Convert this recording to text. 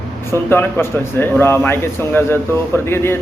শুনতে অনেক কষ্ট হয়েছে। ওরা মাইকের সঙ্গে যেহেতু উপরের দিকে দিয়ে।